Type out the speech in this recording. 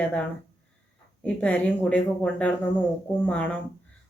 അതാണ്. ഈ പെരയും കൂടിയൊക്കെ കൊണ്ടുനടന്ന് നോക്കും വേണം.